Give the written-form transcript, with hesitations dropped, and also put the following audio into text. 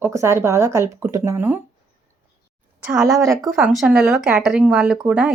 ఒకసారి బాగా కలుపుకుంటున్నాను. చాలా వరకు ఫంక్షన్లలో క్యాటరింగ్ వాళ్ళు కూడా.